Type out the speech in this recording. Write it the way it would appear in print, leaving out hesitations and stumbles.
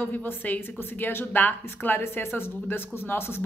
Ouvir vocês e conseguir ajudar a esclarecer essas dúvidas com os nossos.